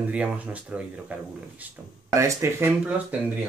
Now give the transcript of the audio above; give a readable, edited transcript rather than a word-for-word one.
Tendríamos nuestro hidrocarburo listo. Para este ejemplo tendríamos